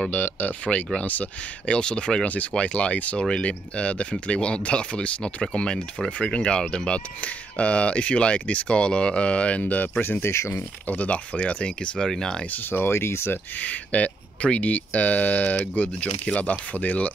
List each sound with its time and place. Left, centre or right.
0.1 s speech: left
0.9 s speech: left
1.7 s speech: centre
3.2 s speech: centre; by 10.3 s left
10.3 s speech: left
10.9 s speech: left
12.4 s speech: left
12.7 s speech: left
13.6 s speech: left